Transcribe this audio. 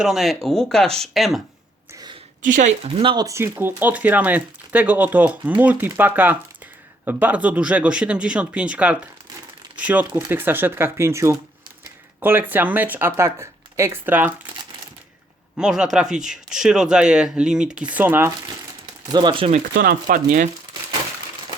Strony Łukasz M. Dzisiaj na odcinku otwieramy tego oto multipaka bardzo dużego, 75 kart w środku w tych saszetkach pięciu. Kolekcja Match Attax Extra. Można trafić trzy rodzaje limitki Sona. Zobaczymy, kto nam wpadnie.